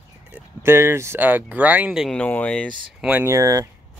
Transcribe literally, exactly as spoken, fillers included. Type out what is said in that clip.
There's a grinding noise when you're